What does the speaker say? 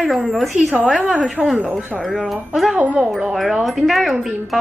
用唔到廁所，因為佢沖唔到水嘅咯。我真係好無奈咯。點解用電煲？